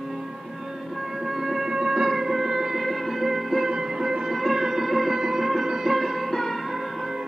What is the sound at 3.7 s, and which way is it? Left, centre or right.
Music, centre.